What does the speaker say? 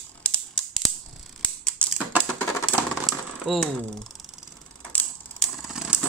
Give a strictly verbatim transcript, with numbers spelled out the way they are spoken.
Oh.